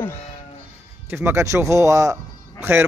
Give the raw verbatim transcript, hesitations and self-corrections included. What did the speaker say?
كيف ما كتشوفوا خير.